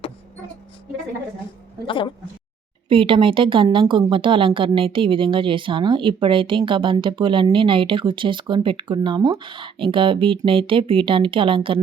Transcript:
పీఠం అయితే గంధం కుంకుమతో అలంకరణ అయితే ఈ విధంగా చేశాను. ఇప్పుడైతే ఇంకా బంతి పూలన్నీ నైటే గుచ్చేసుకొని పెట్టుకున్నాము. ఇంకా వీటినైతే పీఠానికి అలంకరణ.